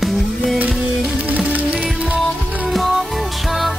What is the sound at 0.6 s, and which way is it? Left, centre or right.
Music, centre.